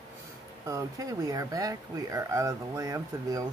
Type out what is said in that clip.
Okay, we are back. We are out of the lamp. The veil's